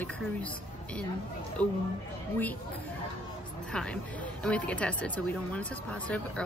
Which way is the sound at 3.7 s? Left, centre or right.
Centre.